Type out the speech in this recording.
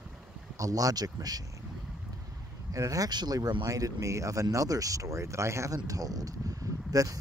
A logic machine. And it actually reminded me of another story that I haven't told that